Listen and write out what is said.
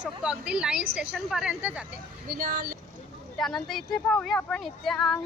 शकतो, अगदी लाईन स्टेशनपर्यंत जाते. त्यानंतर इथे पाहूया आपण, इथे.